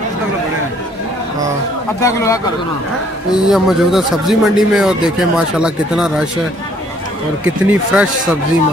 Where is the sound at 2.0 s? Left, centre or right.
Centre.